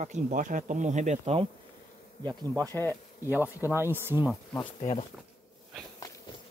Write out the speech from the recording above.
Aqui embaixo a gente toma um rebentão. E aqui embaixo é... E ela fica em cima, nas pedras.